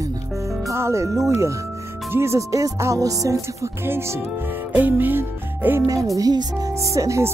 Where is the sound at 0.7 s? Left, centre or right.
Right.